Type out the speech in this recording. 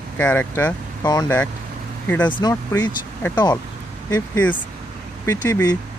Character, conduct, he does not preach at all. If his pity be